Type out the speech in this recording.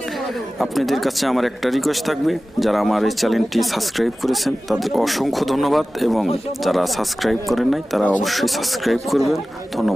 আপনাদের কাছে আমার একটা রিকোয়েস্ট থাকবে, যারা আমার এই চ্যানেলটি সাবস্ক্রাইব করেছেন তাদের অসংখ্য ধন্যবাদ, এবং যারা সাবস্ক্রাইব করেন নাই তারা অবশ্যই সাবস্ক্রাইব করবেন। ধন্যবাদ।